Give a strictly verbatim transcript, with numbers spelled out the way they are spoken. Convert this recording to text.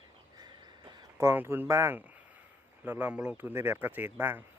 กองทุนบ้าง เราลองมาลงทุนในแบบเกษตรบ้าง